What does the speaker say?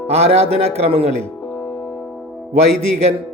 ആരാധനാക്രമങ്ങളിൽ വൈദികൻ